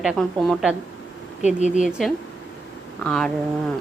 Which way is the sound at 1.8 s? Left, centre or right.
Centre.